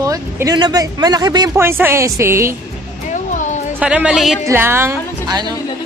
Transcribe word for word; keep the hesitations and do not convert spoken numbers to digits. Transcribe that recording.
Inuna ba, malaki ba yung points ng essay? Ewan. Sana maliit lang. Ano?